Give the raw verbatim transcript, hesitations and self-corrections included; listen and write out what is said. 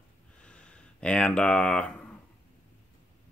And uh,